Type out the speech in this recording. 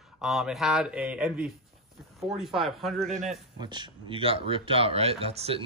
It had a NV4500 in it. Which you got ripped out, right? That's sitting